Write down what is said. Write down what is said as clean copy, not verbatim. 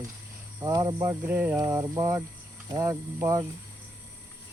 আর বাগরে আর বাঘ, এক বাঘ।